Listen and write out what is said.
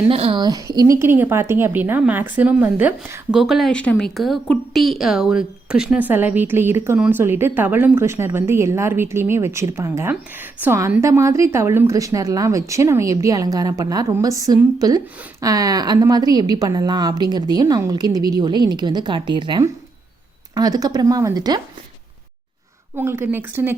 இன்றைக்கி நீங்கள் பார்த்தீங்க அப்படின்னா மேக்ஸிமம் வந்து கோகுலாஷ்டமிக்கு குட்டி ஒரு கிருஷ்ணர் சிலை வீட்டில் இருக்கணும்னு சொல்லிட்டு தவழும் கிருஷ்ணர் வந்து எல்லார் வீட்லேயுமே வச்சுருப்பாங்க. ஸோ அந்த மாதிரி தவழும் கிருஷ்ணர்லாம் வச்சு நம்ம எப்படி அலங்காரம் பண்ணலாம், ரொம்ப சிம்பிள், அந்த மாதிரி எப்படி பண்ணலாம் அப்படிங்கிறதையும் நான் உங்களுக்கு இந்த வீடியோவில் இன்றைக்கி வந்து காட்டிடுறேன். அதுக்கப்புறமா வந்துட்டு உங்களுக்கு நெக்ஸ்ட்டு.